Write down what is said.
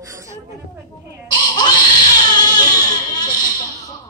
We're gonna put pan.